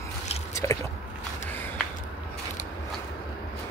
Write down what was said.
Turtle.